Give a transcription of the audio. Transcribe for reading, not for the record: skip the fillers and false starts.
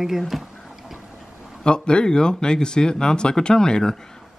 Again. Oh, there you go. Now you can see it. Now it's like a Terminator.